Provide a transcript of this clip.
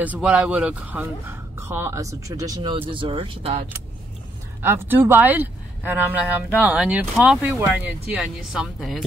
Is what I would call as a traditional dessert that I have two bites and I'm like, I'm done. I need coffee or I need tea, I need something.